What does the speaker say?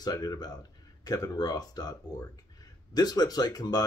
Excited about, kevinroth.org. This website combines